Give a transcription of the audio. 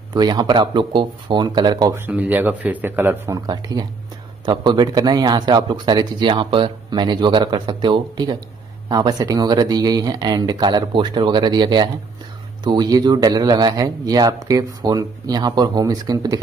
तो यहाँ पर आप लोग को फ़ोन कलर का ऑप्शन मिल जाएगा फिर से, कलर फ़ोन का, ठीक है। तो आपको वेट करना है, यहाँ से आप लोग सारी चीज़ें यहाँ पर मैनेज वगैरह कर सकते हो, ठीक है। यहाँ पर सेटिंग वगैरह दी गई है and colour poster वगैरह दिया गया है। तो ये जो डॉलर लगा है ये आपके फ़ोन यहाँ पर होम स्क्रीन पे।